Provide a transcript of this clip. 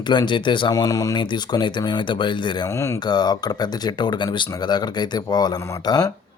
ఇంట్లో నుంచి అయితే సామాను అన్ని తీసుకొని అయితే మేమైతే బయలుదేరాము. ఇంకా అక్కడ పెద్ద చెట్టు ఒకటి కనిపిస్తుంది కదా, అక్కడికైతే పోవాలన్నమాట.